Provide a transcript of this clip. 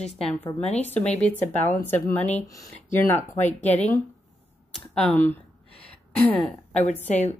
Stand for money. So maybe it's a balance of money you're not quite getting. I would say